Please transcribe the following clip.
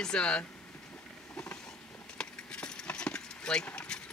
Is like.